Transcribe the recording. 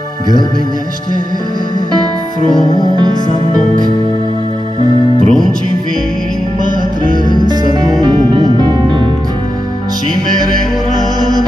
Gălbenește frunza nuc, pruncii vin bătrân să duc și mereu.